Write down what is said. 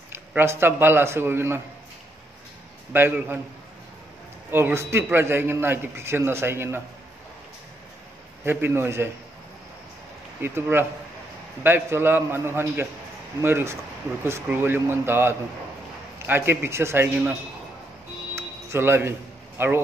Rasta bhal ase koi kena biker khan over speed pra jai kena age piche na sai kena happen hoi jai. Etu pra bike chola manu khan ke moi request kuribole mon thaka tu age piche sai kena cholabi. Aro.